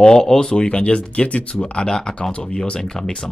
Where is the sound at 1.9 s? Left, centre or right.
Left.